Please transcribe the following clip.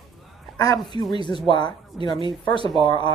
I have a few reasons why. You know what I mean? First of all,